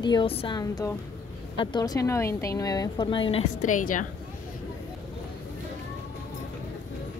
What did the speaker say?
Dios santo. 14.99 en forma de una estrella.